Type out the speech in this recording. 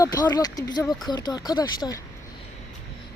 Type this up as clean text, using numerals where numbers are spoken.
Parlattı, bize bakıyordu arkadaşlar.